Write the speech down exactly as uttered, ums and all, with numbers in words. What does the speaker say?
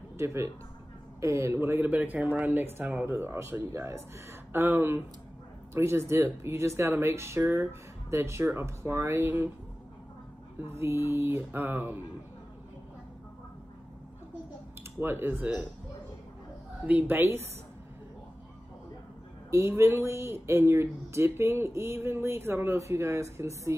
Dip it. And when I get a better camera next time, I'll do it. I'll show you guys. Um, we just dip. You just gotta make sure that you're applying the, um, what is it? The base evenly, and you're dipping evenly, because I don't know if you guys can see.